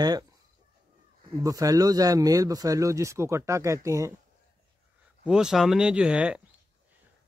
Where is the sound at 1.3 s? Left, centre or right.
Centre.